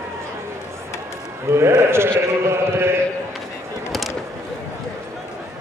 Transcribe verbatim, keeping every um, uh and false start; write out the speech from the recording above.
Lunetta trying to move up in.